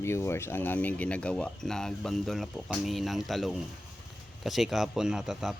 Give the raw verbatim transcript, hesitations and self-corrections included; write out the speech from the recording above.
Viewers, ang aming ginagawa, nagbandol na po kami ng talong. Kasi kahapon natatapos.